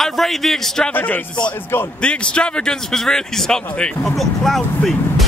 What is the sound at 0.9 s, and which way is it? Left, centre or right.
Speech, left.